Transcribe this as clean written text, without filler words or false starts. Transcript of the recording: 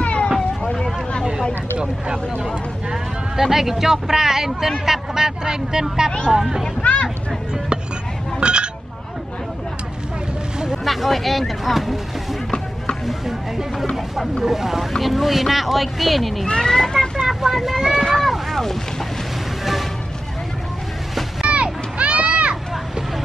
តែអីកញ្ចុះប្រាអីមិនទាន់កាប់ក្បាលត្រីមិនទាន់កាប់ផងដាក់អុយឯងទាំងអស់មានលុយណាអុយគេនេះ។